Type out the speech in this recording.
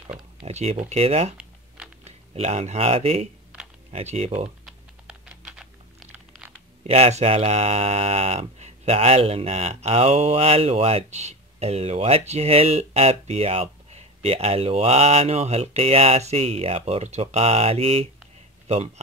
أجيبه كذا. الآن هذه أجيبه. يا سلام، فعلنا أول وجه، الوجه الأبيض بألوانه القياسية، برتقالي ثم.